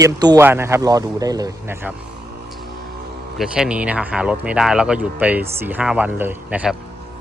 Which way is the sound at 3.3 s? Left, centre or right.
Centre.